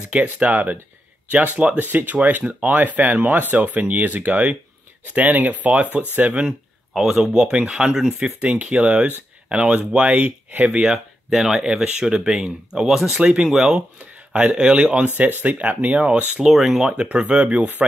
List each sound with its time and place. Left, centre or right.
0.1 s speech: right
1.8 s speech: right
7.2 s speech: centre
10.8 s speech: centre
13.5 s speech: centre
14.3 s speech: right
15.4 s speech: right
16.3 s speech: centre
16.8 s speech: centre